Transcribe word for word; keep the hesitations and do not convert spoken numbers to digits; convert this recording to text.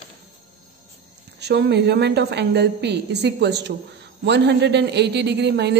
So measurement of angle P is equals to one hundred eighty degree minus.